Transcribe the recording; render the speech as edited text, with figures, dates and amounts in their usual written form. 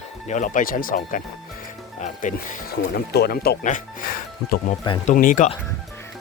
เดี๋ยวเราไปชั้น 2 กัน เป็นหัวน้ำตัวน้ำตกนะ น้ำตกหมอแปงตรงนี้ก็